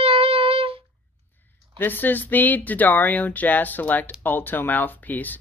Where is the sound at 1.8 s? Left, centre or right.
Left.